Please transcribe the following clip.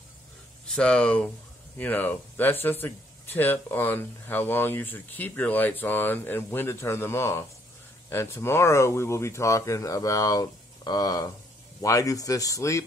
So, you know, that's just a tip on how long you should keep your lights on and when to turn them off. And tomorrow we will be talking about why do fish sleep.